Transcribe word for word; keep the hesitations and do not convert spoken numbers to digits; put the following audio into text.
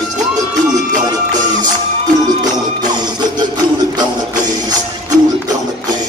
Let that do the donut dance, do the donut dance, let that do the donut dance, do the donut dance.